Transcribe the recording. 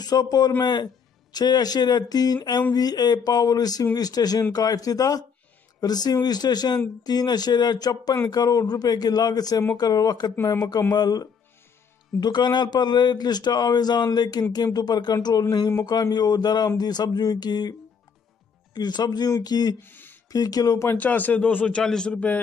सोपोर में 6.3 MVA power receiving station का इफ्तिताह। Receiving station 3.56 crore रुपए की लागत से मुकर्रर वक्त में मुकम्मल। दुकानात पर रेट लिस्ट आवेज़ान, लेकिन कीमतों पर कंट्रोल नहीं। मुकामी और दरामदी सब्जियों की फी किलो 50 से 240 रुपये।